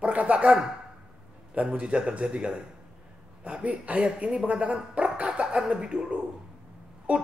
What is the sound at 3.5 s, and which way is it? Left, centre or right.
Speech, right.